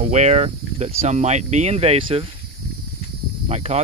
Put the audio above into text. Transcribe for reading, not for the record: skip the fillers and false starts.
Aware that some might be invasive, might cause